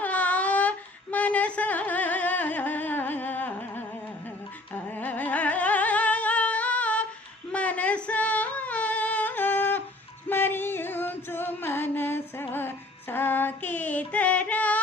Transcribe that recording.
మనసా మనసా స్మరించు మనస సాకేతరా.